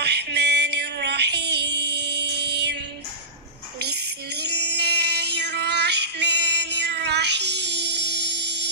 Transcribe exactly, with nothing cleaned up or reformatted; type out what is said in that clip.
الرحمن الرحيم. بسم الله الرحمن الرحيم.